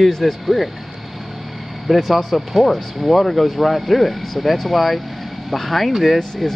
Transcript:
Use this brick, but it's also porous. Water goes right through it. So that's why behind this is